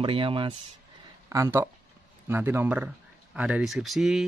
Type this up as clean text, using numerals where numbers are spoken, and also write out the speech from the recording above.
Nomornya Mas Anto. Nanti nomor ada di deskripsi.